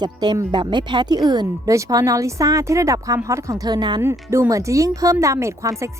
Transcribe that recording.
จัดเต็มแบบไม่แพ้ที่อื่น โดยเฉพาะน้องลิซ่าที่ระดับความฮอตของเธอนั้น ดูเหมือนจะยิ่งเพิ่ม damage ความเซ็ก